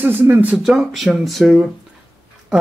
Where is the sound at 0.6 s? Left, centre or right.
Centre.